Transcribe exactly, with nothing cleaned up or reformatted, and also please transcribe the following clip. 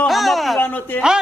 હમો પીવાનો તે. હા.